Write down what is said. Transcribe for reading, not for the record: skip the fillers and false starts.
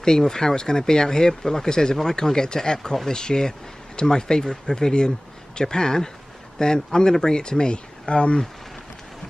Theme of how it's going to be out here. But like I said, if I can't get to Epcot this year, to my favourite pavilion, Japan, then I'm going to bring it to me.